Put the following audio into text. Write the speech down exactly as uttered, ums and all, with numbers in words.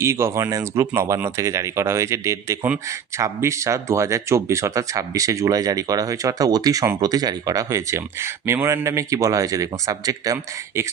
E governance group Nabanna থেকে জারি করা হয়েছে। ডেট দেখুন ছাব্বিশ সাত দু হাজার চব্বিশ, অর্থাৎ ছাব্বিশে জুলাই জারি করা হয়েছে, অর্থাৎ অতি সম্প্রতি জারি করা হয়েছে। মেমোরান্ডামে কি বলা হয়েছে দেখুন, সাবজেক্টটা।